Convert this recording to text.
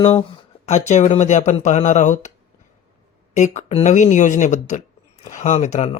आजच्या व्हिडिओमध्ये आपण पाहणार आहोत एक नवीन योजनेबद्दल. हा मित्रांनो.